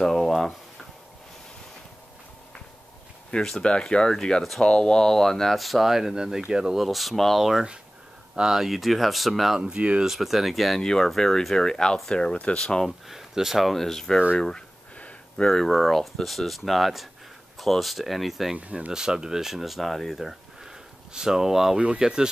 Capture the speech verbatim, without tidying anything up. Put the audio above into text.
So uh, here's the backyard. You got a tall wall on that side, and then they get a little smaller. Uh, you do have some mountain views, but then again, you are very, very out there with this home. This home is very, very rural. This is not close to anything, and this subdivision is not either. So uh, we will get this.